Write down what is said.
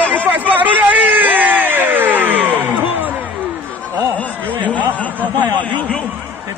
Faz barulho aí! Ó, se eu errar, vou vaiar, viu?